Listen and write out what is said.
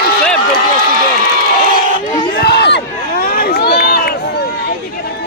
Save goalkeeper Sujan.